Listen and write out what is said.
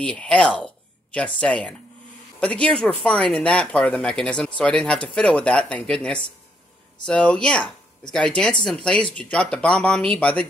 Hell. Just saying. But the gears were fine in that part of the mechanism, so I didn't have to fiddle with that, thank goodness. So, yeah. This guy dances and plays Drop the Bomb on Me by the